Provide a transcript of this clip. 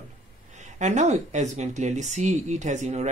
And now as you can clearly see, it has